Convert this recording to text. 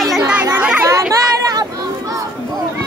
Dai, dai, dai.